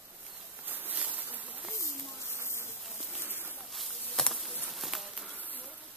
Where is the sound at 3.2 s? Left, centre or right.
Right.